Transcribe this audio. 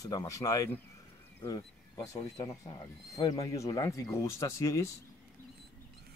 Da mal schneiden. Was soll ich da noch sagen? Fall mal hier so lang, wie groß das hier ist.